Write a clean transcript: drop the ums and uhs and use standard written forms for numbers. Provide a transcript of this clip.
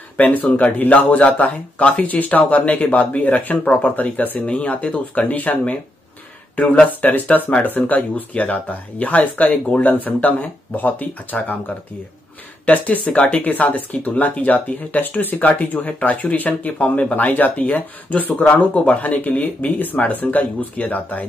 Penis उनका ढीला हो जाता है। काफी चेष्टाओं करने के बाद भी इरेक्शन प्रॉपर तरीके से नहीं आते, तो उस कंडीशन में Tribulus terrestris medicine का यूज किया जाता है। यह इसका एक गोल्डन सिम्टम है, बहुत ही अच्छा काम करती है। टेस्टिस सिकाटी के साथ इसकी तुलना की जाती है। टेस्टिस सिकाटी जो है ट्राइचुरेशन के फॉर्म में बनाई जाती है, जो शुक्राणु को बढ़ाने के लिए भी इस मेडिसिन का यूज किया जाता है।